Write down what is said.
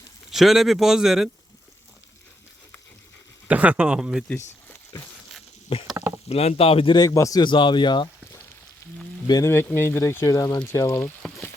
Şöyle bir poz verin. Tamam, müthiş. Bülent abi direkt basıyoruz abi ya. Benim ekmeği direkt şöyle hemen şey yapalım.